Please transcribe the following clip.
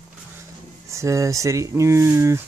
சரி, nu.